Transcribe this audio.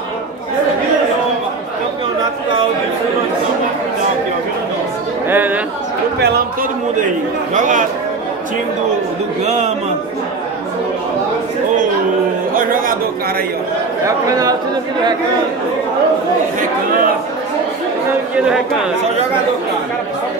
Vila Nova, campeonato da Aldo, nós estamos na final aqui, ó, Vila Nova. É, né? Atropelamos todo mundo aí. Joga time do Gama. O jogador, cara aí, ó. É o canal tudo aqui do Recanto. Recanto. Tudo aqui do Recanto. Só jogador, cara.